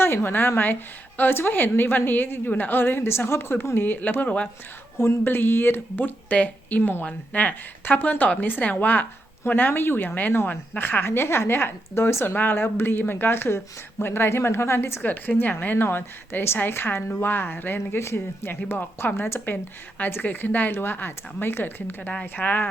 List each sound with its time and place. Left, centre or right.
0.0 s a woman's voice: left
5.2 s a woman's voice: left
15.6 s a woman's voice: left
17.7 s a woman's voice: left